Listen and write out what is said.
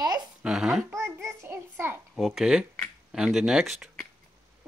And put this inside. Okay. And the next?